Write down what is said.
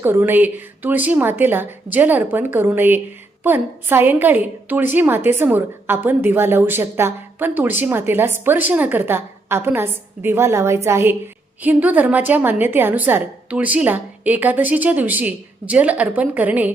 करू नये, तुळशी मातेला जल अर्पण करू नये. पण सायंकाळी तुळशी मातेसमोर आपण दिवा लावू शकता, पण तुळशी मातेला स्पर्श न करता आपणास दिवा लावायचा आहे. हिंदू धर्माच्या मान्यतेनुसार तुळशीला एकादशीच्या दिवशी जल अर्पण करणे.